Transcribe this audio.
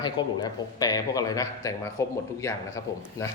ให้ครบหมดแล้วพวกแต่พวกอะไรนะแต่งมาครบหมดทุกอย่างนะครับผมนะ